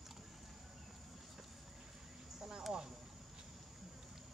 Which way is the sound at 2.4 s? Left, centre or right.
Right.